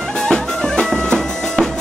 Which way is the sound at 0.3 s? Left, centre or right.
Centre.